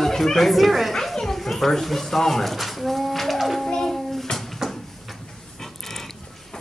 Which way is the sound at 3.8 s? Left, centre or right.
Centre.